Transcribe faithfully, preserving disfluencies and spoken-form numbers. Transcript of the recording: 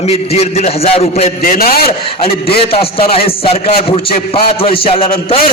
आम्ही दीड दीड हजार रुपये देणार आणि देत असताना हे सरकार पुढचे पाच वर्ष आल्यानंतर.